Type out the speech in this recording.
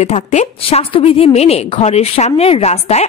থাকতে স্বাস্থ্যবিধি মেনে ঘরের সামনের রাস্তায়।